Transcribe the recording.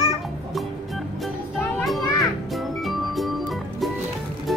Ya.